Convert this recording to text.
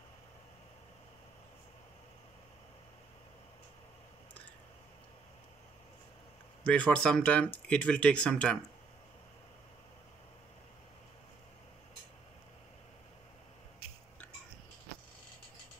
Wait for some time, it will take some time.